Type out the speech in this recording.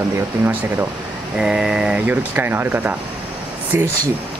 んで寄ってみましたけど、寄る機会のある方、ぜひ。